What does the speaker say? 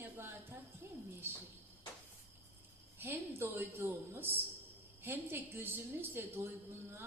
Nebatat yemyeşil. Hem doyduğumuz hem de gözümüzle doygunluğa.